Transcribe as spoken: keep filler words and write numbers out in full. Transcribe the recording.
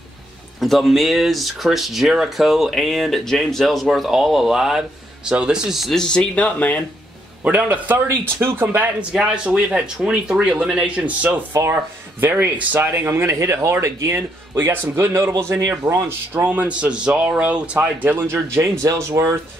The Miz, Chris Jericho, and James Ellsworth all alive. So this is this is heating up, man. We're down to thirty-two combatants, guys, so we have had twenty-three eliminations so far. Very exciting. I'm going to hit it hard again. We got some good notables in here. Braun Strowman, Cesaro, Tye Dillinger, James Ellsworth,